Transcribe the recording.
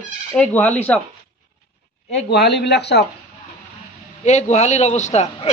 এই গোহালি চাওক, এই গোহালিবিলাক চাওক, এই গোহালিৰ অৱস্থা।